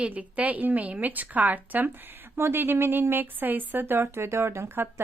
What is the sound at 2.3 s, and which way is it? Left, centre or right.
A woman's voice, right.